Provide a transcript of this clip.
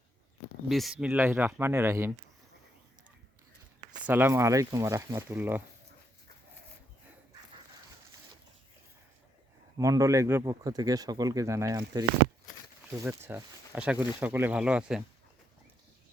বিসমিল্লাহ রহমান রাহিম। সালামু আলাইকুম রহমতুল্লাহ। মন্ডল এগ্রোর পক্ষ থেকে সকলকে জানাই আন্তরিক শুভেচ্ছা। আশা করি সকলে ভালো আছেন।